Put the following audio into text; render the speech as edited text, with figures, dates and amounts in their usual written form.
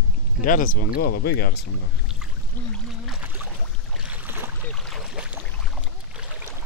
Geras vanduo, labai geras vanduo.